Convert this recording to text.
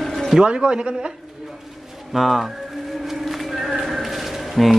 Jual jugo ini kan, eh? Nah. Nih.